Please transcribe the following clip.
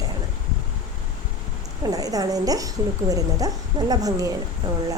ആണ്. കണ്ടോ, ഇതാണ് ഇതിന്റെ ലുക്ക് വരുന്നത്. നല്ല ഭംഗിയാണ് ഉള്ള.